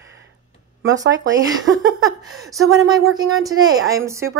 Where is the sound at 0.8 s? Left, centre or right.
Right.